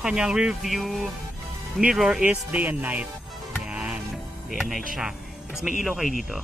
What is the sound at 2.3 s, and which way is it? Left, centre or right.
Speech, right.